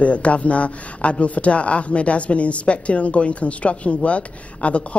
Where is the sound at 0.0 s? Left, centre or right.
Left.